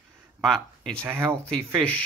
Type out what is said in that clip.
But it's a healthy fish.